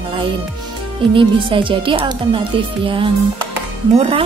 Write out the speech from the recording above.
lain. Ini bisa jadi alternatif yang murah.